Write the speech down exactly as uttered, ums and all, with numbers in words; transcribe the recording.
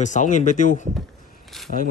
mười sáu nghìn bê tê u. Đấy.